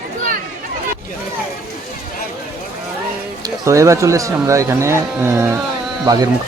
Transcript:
তো এবার চলে এসেছি আমরা এখানে বাঘের মুখ।